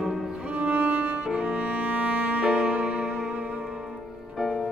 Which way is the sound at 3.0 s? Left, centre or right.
Centre.